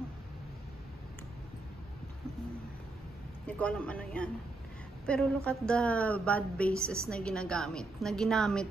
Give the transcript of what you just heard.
Hindi ko alam ano yan. Pero look at the bad bases na ginamit.